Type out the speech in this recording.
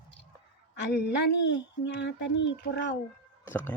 Ala ni, nga ata ni, puraw. Sakay.